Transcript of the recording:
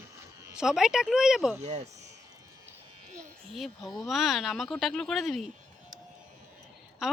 সবাই টাকলু হয়ে যাবো? ইয়েস। এ ভগবান, আমাকেও টাকলু করে দিবি?